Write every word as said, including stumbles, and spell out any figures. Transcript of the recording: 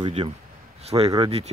Увидим своих родителей.